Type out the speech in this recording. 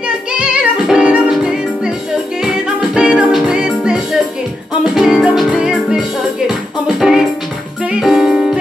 Again. I'ma say it, I'ma say it, say it again. I'ma say it, I'ma say it, say it again. I'ma say it, I'ma say it, say it again. I'ma say it, say it.